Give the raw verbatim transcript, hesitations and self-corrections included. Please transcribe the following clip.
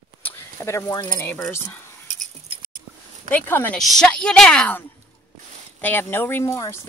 I better warn the neighbors. They coming to shut you down. They have no remorse.